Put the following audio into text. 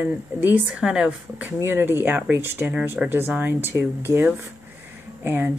And these kind of community outreach dinners are designed to give and